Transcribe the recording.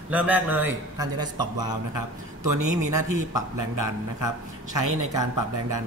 เริ่มแรกเลยท่านจะได้ stop valve นะครับ ตัวนี้มีหน้าที่ปรับแรงดันนะครับ ใช้ในการปรับแรงดัน